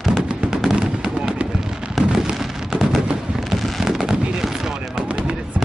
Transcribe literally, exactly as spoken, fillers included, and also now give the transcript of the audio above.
Fuori però. In direzione, ma in direzione.